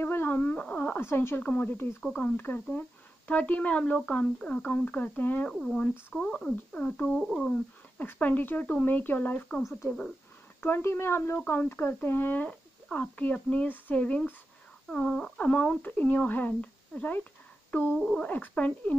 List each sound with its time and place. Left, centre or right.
0.0 s a sound: left
1.4 s speech: left
5.5 s speech: centre
6.2 s music: centre
7.2 s speech: centre
8.0 s speech: left
10.6 s speech: left; by 14.2 s centre
14.9 s music: centre
15.4 s speech: centre
17.9 s speech: centre
18.2 s speech: left